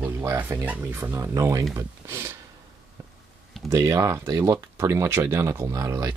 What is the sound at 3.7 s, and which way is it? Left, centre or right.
Speech, right.